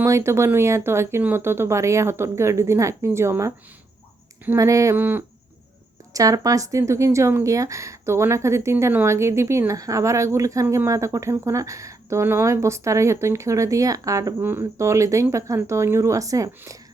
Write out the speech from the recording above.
ᱢᱟᱹᱭ ᱛᱚ ᱵᱟᱹᱱᱩᱭᱟ, ᱛᱚ ᱟᱹᱠᱤᱱ ᱢᱚᱛᱚ ᱫᱚ ᱵᱟᱨᱭᱟ ᱦᱚᱛᱚᱫ ᱜᱮ ᱟᱹᱰᱤ ᱫᱤᱱ ᱦᱟᱸᱜ ᱠᱤᱱ ᱡᱚᱢᱟ, ᱢᱟᱱᱮ 4-5 ᱫᱤᱱ ᱫᱚᱠᱤᱱ ᱡᱚᱢ ᱜᱮᱭᱟ᱾ ᱛᱚ ᱚᱱᱟ ᱠᱷᱟᱹᱛᱤᱨ ᱛᱤᱧ ᱫᱚ ᱱᱚᱣᱟ ᱜᱮ ᱤᱫᱤ ᱵᱤᱱ, ᱟᱵᱟᱨ ᱟᱹᱜᱩ ᱞᱮᱠᱷᱟᱱ ᱜᱮ ᱢᱟ ᱛᱟᱠᱚ ᱴᱷᱮᱱ ᱠᱷᱚᱱᱟᱜ᱾ ᱛᱚ ᱱᱚᱜᱼᱚᱭ ᱵᱚᱥᱛᱟ ᱨᱮ ᱡᱷᱚᱛᱚᱧ ᱠᱷᱟᱹᱲ ᱟᱫᱮᱭᱟ ᱟᱨ ᱛᱚᱞ ᱤᱫᱟᱹᱧ, ᱵᱟᱠᱷᱟᱱ ᱛᱚ ᱧᱩᱨᱩᱜᱼᱟ ᱥᱮ᱾